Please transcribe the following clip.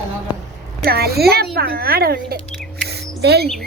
നല്ല പാടുണ്ട്. ദേ.